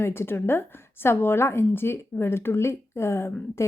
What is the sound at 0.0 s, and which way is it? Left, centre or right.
A woman's voice, left.